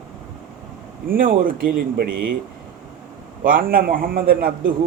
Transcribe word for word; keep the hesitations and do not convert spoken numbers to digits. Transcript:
இன்னும் ஒரு கீழின்படி, வஅன்ன முஹம்மதன் அப்துஹு.